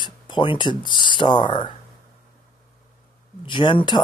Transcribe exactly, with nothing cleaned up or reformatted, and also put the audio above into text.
Pointed star. Gentile.